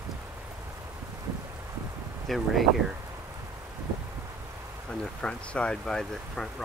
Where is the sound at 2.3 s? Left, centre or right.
Centre.